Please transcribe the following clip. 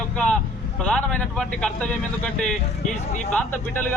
యొక్క ప్రధానమైనటువంటి కర్తవ్యం. ఎందుకంటే ఈ ప్రాంత బిడ్డలుగా.